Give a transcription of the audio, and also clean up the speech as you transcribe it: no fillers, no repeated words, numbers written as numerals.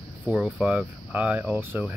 405i also